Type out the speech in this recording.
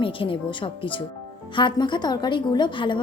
মেখে নেব সব কিছু। হাত মাখা তরকারিগুলো ভালোভাবে।